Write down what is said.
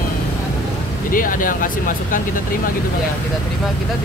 Jadi ada yang kasih masukan kita terima gitu Bang? Ya, kita terima. Kita.